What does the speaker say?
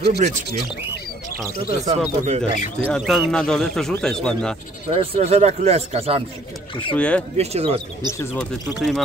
Rublyczki. A, to słabo widać. A tam na dole to żółta jest ładna. To jest rozeta królewska, samczyk. Kosztuje? 200 zł. 200 zł. Tutaj